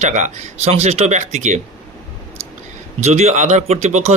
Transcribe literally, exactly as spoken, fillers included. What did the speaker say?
টাকা সংশ্লিষ্ট ব্যক্তিকে। যদিও আধার কর্তৃপক্ষ।